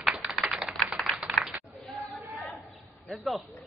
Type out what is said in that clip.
Let's go.